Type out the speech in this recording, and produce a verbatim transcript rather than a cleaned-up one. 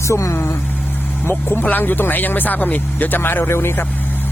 ซุ่ม หมกคุ้มพลังอยู่ตรงไหนยังไม่ทราบครับนี่เดี๋ยวจะมาเร็วๆนี้ครับ